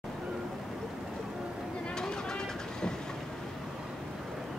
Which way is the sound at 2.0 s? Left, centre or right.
Centre.